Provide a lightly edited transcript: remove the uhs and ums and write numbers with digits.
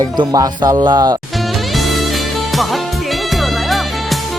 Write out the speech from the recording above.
একদম মাশাআল্লাহ।